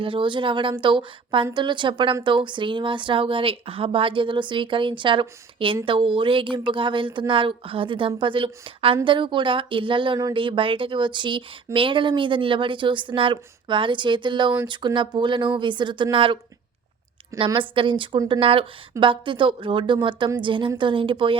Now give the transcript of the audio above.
రోజులు అవడంతో పంతులు చెప్పడంతో శ్రీనివాసరావు గారే ఆ బాధ్యతలు స్వీకరించారు. ఎంతో ఊరేగింపుగా వెళ్తున్నారు ఆది దంపతులు. అందరూ కూడా ఇళ్లల్లో నుండి బయటకు వచ్చి మేడల మీద నిలబడి చూస్తున్నారు. వారి చేతుల్లో ఉంచుకున్న పూలను విసురుతున్నారు, నమస్కరించుకుంటున్నారు భక్తితో. రోడ్డు మొత్తం జనంతో నిండిపోయారు.